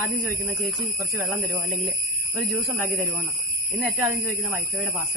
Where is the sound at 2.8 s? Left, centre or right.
Right.